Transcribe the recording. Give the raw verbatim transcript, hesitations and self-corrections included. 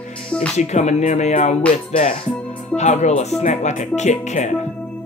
If she coming near me, I'm with that. Hot girl a snack like a Kit Kat.